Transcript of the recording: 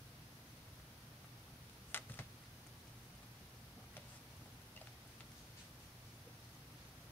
(no speech)